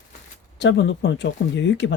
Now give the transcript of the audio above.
짧은 우프는 조금 여유있게.